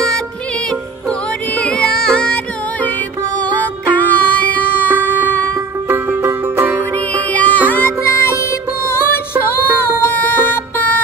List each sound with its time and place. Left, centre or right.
0.7 s music: centre
5.9 s music: right
6.6 s music: right
7.1 s music: left
8.0 s music: left
9.5 s music: left